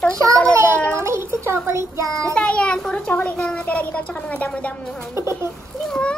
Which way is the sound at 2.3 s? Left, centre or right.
Centre.